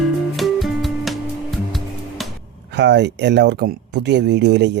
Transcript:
Hi, എല്ലാവർക്കും പുതിയ വീഡിയോയിലേക്ക്.